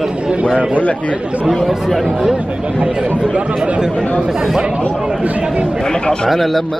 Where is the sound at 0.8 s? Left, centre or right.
Left.